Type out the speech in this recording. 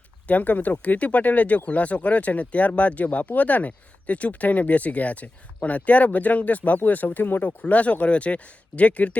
કેમ કે મિત્રો, કીર્તિ પટેલે જે ખુલાસો કર્યો છે ને ત્યારબાદ જે બાપુ હતા ને તે ચૂપ થઈને બેસી ગયા છે. પણ અત્યારે બજરંગદાસ બાપુએ સૌથી મોટો ખુલાસો કર્યો છે જે કીર્તિ.